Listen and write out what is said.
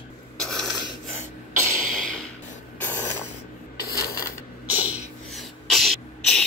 (no speech)